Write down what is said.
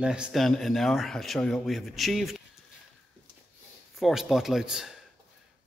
Less than an hour, I'll show you what we have achieved. 4 spotlights,